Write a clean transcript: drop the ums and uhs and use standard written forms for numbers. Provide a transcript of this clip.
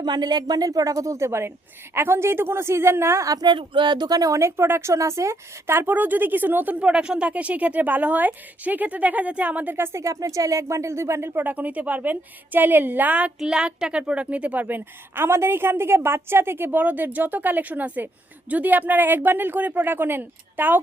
Bundle, এক bundle প্রোডাক্টও তুলতে পারেন। এখন যেহেতু কোনো সিজন না, আপনার দোকানে অনেক প্রোডাকশন আছে, তারপরেও যদি কিছু নতুন প্রোডাকশন থাকে সেই ক্ষেত্রে ভালো হয়। সেই ক্ষেত্রে দেখা যাচ্ছে আমাদের কাছ থেকে আপনি চাইলে এক বান্ডেল দুই বান্ডেল প্রোডাক্টও নিতে পারবেন, চাইলে লাখ লাখ টাকার প্রোডাক্ট নিতে পারবেন। আমাদের এখান থেকে বাচ্চা থেকে বড়দের যত কালেকশন আছে, যদি আপনারা এক বান্ডেল করে প্রোডাক্টও নেন তাও।